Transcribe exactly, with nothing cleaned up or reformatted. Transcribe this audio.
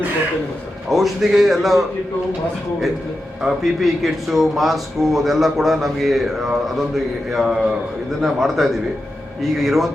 ಔಷಧಿಗೆ ಎಲ್ಲ P P kits, mask ಅದೆಲ್ಲ ಕೂಡ ನಮಗೆ ಅದೊಂದು ಇದನ್ನು ಮಾಡ್ತಾ ಇದ್ದೀವಿ ಈಗ ಇರುವಂಥ.